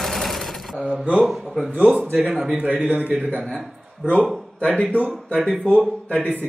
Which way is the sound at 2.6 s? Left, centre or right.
Right.